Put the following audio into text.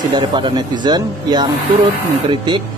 Daripada netizen yang turut mengkritik.